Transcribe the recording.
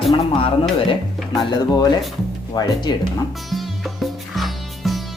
മണം മാറുന്നത് വരെ നല്ലതുപോലെ വഴറ്റിയെടുക്കണം.